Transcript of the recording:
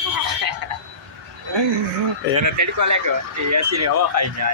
એને તડકો લાગ્યો, એ એસી ની હવા ખાઈ.